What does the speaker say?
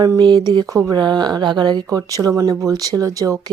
মেয়ে এদিকে খুব রাগারাগি করছিল, মানে বলছিল যে ওকে।